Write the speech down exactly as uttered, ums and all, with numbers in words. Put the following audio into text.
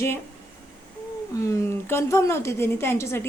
जे कन्फर्म नव्हते त्यांनी त्यांच्यासाठी.